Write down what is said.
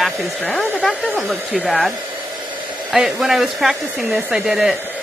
Back is dry. Oh, the back doesn't look too bad. When I was practicing this, I did it.